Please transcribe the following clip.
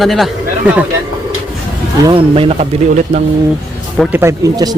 Na nila. Meron ba ako dyan? Yun, may nakabili ulit ng 45 inches.